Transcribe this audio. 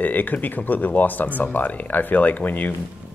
It could be completely lost on somebody. I feel like when you